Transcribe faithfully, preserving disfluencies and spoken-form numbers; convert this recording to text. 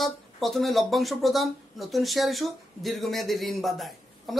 প্রথমে লভ্যাংশ প্রদান, নতুন শেয়ার ইস্যু, দীর্ঘমেয়াদী ঋণ বা দায়। আমরা।